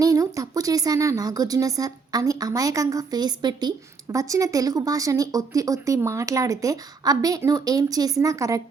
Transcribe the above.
నేను తప్పు చేశానా నాగార్జున సార్ అని అమాయకంగా ఫేస్ పెట్టి వచ్చిన తెలుగు భాషని ఒత్తి ఒత్తి మాట్లాడితే, అబ్బే నువ్వు ఏం చేసినా కరెక్ట్.